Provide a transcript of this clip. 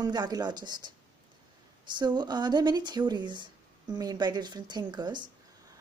The archaeologists. So there are many theories made by different thinkers.